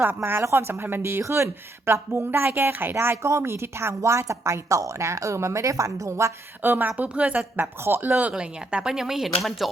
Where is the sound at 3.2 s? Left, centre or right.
Right.